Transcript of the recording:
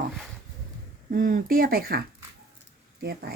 เตี้ยไปค่ะ เตี้ยไป